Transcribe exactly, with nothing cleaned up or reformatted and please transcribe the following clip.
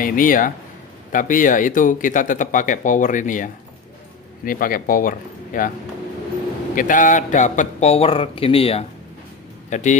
Ini ya. Tapi ya itu kita tetap pakai power ini ya. Ini pakai power ya. Kita dapat power gini ya. Jadi.